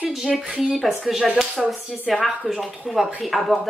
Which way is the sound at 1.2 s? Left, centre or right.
Centre.